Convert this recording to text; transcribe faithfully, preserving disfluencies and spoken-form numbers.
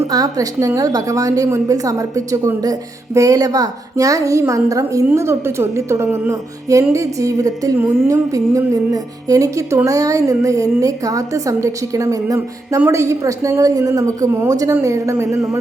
ആ പ്രശ്നങ്ങൾ ഭഗവാന്റെ മുൻപിൽ സമർപ്പിച്ചുകൊണ്ട്, വേലവ, ഞാൻ ഈ മന്ത്രം ഇന്ന് തൊട്ട് ചൊല്ലിത്തുടങ്ങുന്നു. എന്റെ ജീവിതത്തിൽ മുന്നും പിന്നും നിന്ന് എനിക്ക് തുണയായി നിന്ന് എന്നെ കാത്ത് സംരക്ഷിക്കണമെന്നും നമ്മുടെ ഈ പ്രശ്നങ്ങളിൽ നിന്ന് നമുക്ക് മോചനം നേടണമെന്നും നമ്മൾ.